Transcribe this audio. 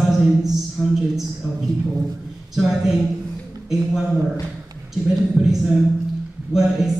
Thousands, hundreds of people. So I think in one word, Tibetan Buddhism, what is